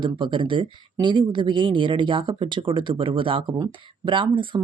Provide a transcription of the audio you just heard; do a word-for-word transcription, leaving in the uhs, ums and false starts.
பகிர்ந்து நிதி உதவியை நேரடியாக பெற்றுக் கொடுத்து வருவதாகவும் பிராமண.